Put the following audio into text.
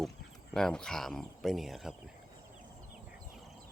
น้ำขามไปเนี่ยครับ